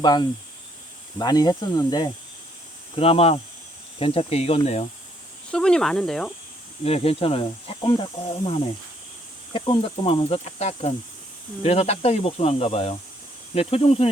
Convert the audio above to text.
반 많이 했었는데 그나마 괜찮게 익었네요. 수분이 많은데요? 네, 괜찮아요. 새콤달콤하네. 새콤달콤하면서 딱딱한. 그래서 딱딱이 복숭아인가 봐요. 근데 토종순.